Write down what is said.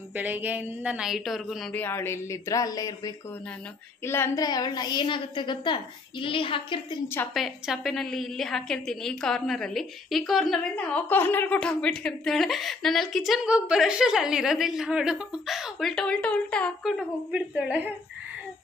ಬೆಳಗ್ಗೆಯಿಂದ ನೈಟ್ವರೆಗೂ ನೋಡಿ ಅವಳು ಎಲ್ಲಿದ್ರೆ ಅಲ್ಲೇ ಇರಬೇಕು ನಾನು. ಇಲ್ಲ ಅಂದರೆ ಅವಳನ್ನ ಏನಾಗುತ್ತೆ ಗೊತ್ತಾ, ಇಲ್ಲಿ ಹಾಕಿರ್ತೀನಿ ಚಾಪೆನಲ್ಲಿ ಇಲ್ಲಿ ಹಾಕಿರ್ತೀನಿ ಈ ಕಾರ್ನರಲ್ಲಿ, ಈ ಕಾರ್ನರಿಂದ ಆ ಕಾರ್ನರ್ ಕೊಟ್ಟೋಗ್ಬಿಟ್ಟಿರ್ತಾಳೆ. ನಾನು ಅಲ್ಲಿ ಕಿಚನ್ಗೆ ಹೋಗಿ ಬರೋಷ್ಟ್ರಲ್ಲಿ ಅಲ್ಲಿ ಇರೋದಿಲ್ಲ ಅವಳು, ಉಲ್ಟಾ ಉಲ್ಟಾ ಉಲ್ಟಾ ಹಾಕ್ಕೊಂಡು ಹೋಗ್ಬಿಡ್ತಾಳೆ.